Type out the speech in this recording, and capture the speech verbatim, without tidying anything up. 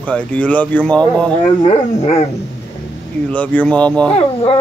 Okay, do you love your mama? Do you love your mama?